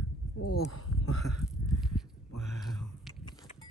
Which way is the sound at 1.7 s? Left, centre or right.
Centre.